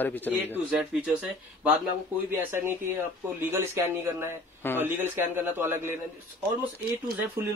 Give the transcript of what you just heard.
A to Z features है। बाद में आपको कोई भी ऐसा नहीं कि आपको लीगल स्कैन नहीं करना है, और लीगल स्कैन करना तो अलग लेना, almost A to Z fully।